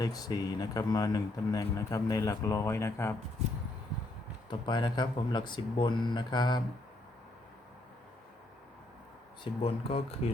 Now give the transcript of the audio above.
เลข4นะครับมา1ตำแหน่งนะครับในหลักร้อยนะครับ ต่อไปนะครับผมหลัก10บนนะครับ10บนก็คือ